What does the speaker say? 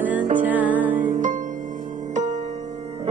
Valentine.